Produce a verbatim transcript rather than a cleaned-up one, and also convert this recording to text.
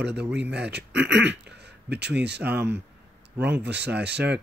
The rematch between um, Rungvisai, Sarah.